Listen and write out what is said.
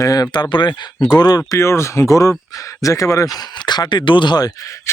তারপরে গরুর পিওর গরুর যে একেবারে খাঁটি দুধ হয়।